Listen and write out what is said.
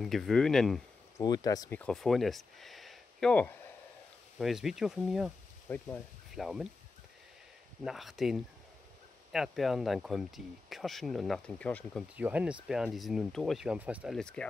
Gewöhnen, wo das Mikrofon ist. Ja, neues Video von mir. Heute mal Pflaumen. Nach den Erdbeeren, dann kommen die Kirschen und nach den Kirschen kommen die Johannisbeeren. Die sind nun durch. Wir haben fast alles geerntet.